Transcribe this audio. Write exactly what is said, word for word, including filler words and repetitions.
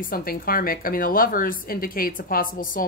Something karmic. I mean, the Lovers indicates a possible soul.